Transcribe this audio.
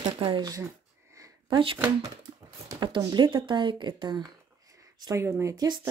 Такая же пачка. Потом Blätterteig, это слоеное тесто.